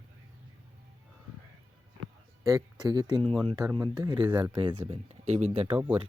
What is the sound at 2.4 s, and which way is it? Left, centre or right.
Speech, centre.